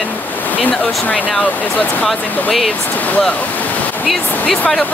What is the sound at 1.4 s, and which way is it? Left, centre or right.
Speech, left.